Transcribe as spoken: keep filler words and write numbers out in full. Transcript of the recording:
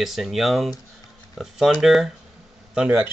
And Young, the Thunder. Thunder actually.